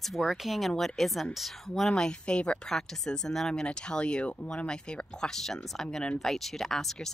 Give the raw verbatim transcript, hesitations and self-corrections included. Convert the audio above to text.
Working and what isn't. One of my favorite practices, and then I'm gonna tell you one of my favorite questions I'm gonna invite you to ask yourself.